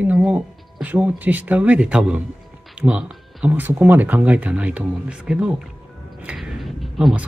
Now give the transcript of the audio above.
いうのも承知した上で多分、まあ、あんまそこまで考えてはないと思うんですけど、まあまあ。